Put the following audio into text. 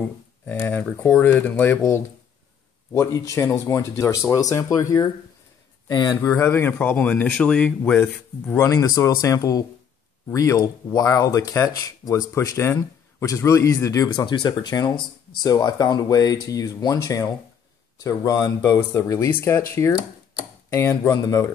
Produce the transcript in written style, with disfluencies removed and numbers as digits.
And recorded and labeled what each channel is going to do. Our soil sampler here, and we were having a problem initially with running the soil sample reel while the catch was pushed in, which is really easy to do, but it's on two separate channels. So I found a way to use one channel to run both the release catch here and run the motor.